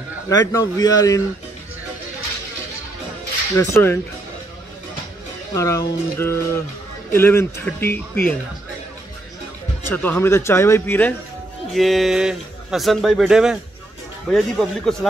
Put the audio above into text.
Right now we are in restaurant around 11:30 PM। अच्छा, तो हम इधर चाय वाय पी रहे हैं। ये हसन भाई बैठे हुए हैं। भैया जी पब्लिक को सलाम।